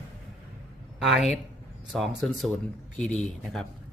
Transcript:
RH 200 PD นะครับ